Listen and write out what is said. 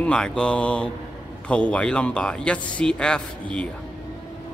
埋個鋪位 number 1CF2啊。